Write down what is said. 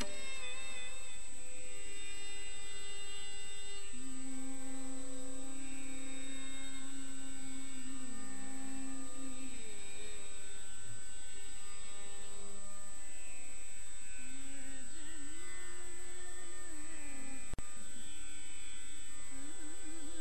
(no speech)